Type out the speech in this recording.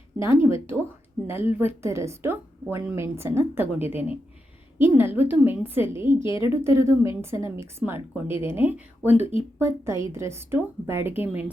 ನಾನಿವತ್ತು 40ರಷ್ಟು ಒಣಮೆಣಸನ್ನು ತಗೊಂಡಿದ್ದೇನೆ. ಈ 40 ಮೆಣಸಲ್ಲಿ ಎರಡು ಥರದ ಮೆಣಸನ್ನು ಮಿಕ್ಸ್ ಮಾಡ್ಕೊಂಡಿದ್ದೇನೆ. ಒಂದು 25ರಷ್ಟು ಬ್ಯಾಡಗಿ ಮೆಣಸು.